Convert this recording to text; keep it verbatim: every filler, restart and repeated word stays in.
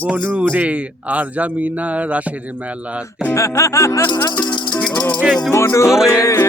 বনুরে আর যামি না রাসের মেলাতে। বনুরে।